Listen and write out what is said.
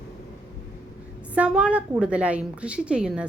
സവാള കൂടുതലായും കൃഷി ചെയ്യുന്ന